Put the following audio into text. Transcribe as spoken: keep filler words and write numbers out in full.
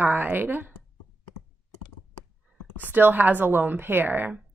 Still has a lone pair.